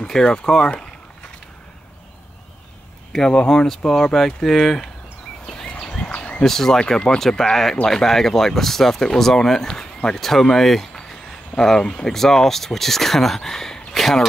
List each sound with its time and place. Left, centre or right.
0.0 s speech: centre
3.1 s speech: centre
5.5 s a sound: centre
6.1 s a sound: left
6.4 s speech: centre
6.8 s speech: centre
7.2 s speech: centre